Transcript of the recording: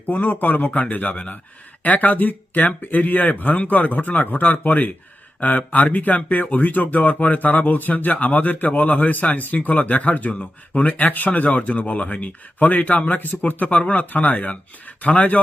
কোনো কর্মকাণ্ডে যাবে না। একাধিক ক্যাম্প এরিয়ায় ভয়ঙ্কর ঘটনা ঘটার পরে আর্মি ক্যাম্পে অভিযোগ দেওয়ার পরে তারা বলছেন যে আমাদেরকে বলা হয়েছে আইন শৃঙ্খলা দেখার জন্য, কোনো অ্যাকশনে যাওয়ার জন্য বলা হয়নি, ফলে এটা আমরা কিছু করতে পারবো না, থানায় যান। থানায় যাওয়ার।